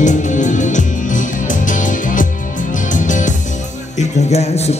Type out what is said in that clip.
Ik ben gans.